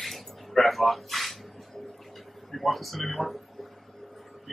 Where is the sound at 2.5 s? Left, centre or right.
Centre.